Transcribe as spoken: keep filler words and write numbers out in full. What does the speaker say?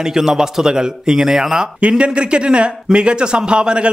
കാണിക്കുന്ന വസ്തുതകൾ ഇങ്ങനെയാണ്. ഇന്ത്യൻ ക്രിക്കറ്റിന് മികച്ച സംഭാവനകൾ.